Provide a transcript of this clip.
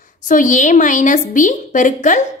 So A minus B பெருக்கல்.